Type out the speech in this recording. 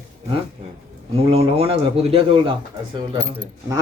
হ্যাঁ, উল্টা উল্টা হবে না, প্রতিটা আছে উল্টা। আছে, উল্টা আছে। না।